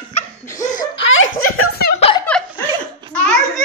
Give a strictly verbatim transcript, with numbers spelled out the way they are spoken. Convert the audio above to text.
I just wiped my I.